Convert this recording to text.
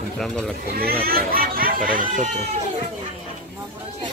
Comprando la comida para nosotros.